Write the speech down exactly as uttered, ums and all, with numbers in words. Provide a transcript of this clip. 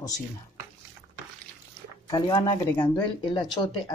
Cocina. Acá le van agregando el, el achote.